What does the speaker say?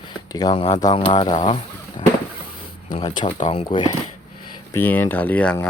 ဒီကောင်9500 6000ခွဲပြီးရင်ဒါလေးက